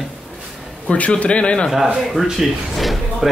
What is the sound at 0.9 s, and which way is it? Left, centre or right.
Speech, left.